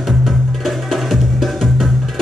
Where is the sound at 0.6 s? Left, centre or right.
Centre.